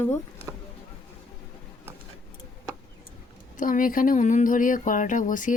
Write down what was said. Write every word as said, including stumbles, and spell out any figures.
তো আমি এখানে উনুন ধরিয়ে কড়াটা বসিয়ে।